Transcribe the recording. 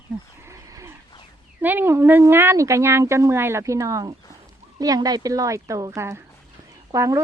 ในหนึ่งงานนี่ก็ย่างจนเมื่อยแล้วพี่น้อง เลี้ยงได้เป็นร้อยโตค่ะ กวาง